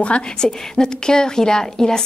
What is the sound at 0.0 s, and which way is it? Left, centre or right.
A woman's voice, left.